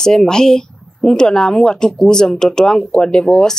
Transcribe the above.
Sema hii mtu anaamua tu kuuza mtoto wangu kwa devil.